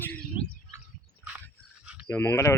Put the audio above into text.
ఇక ముంగల.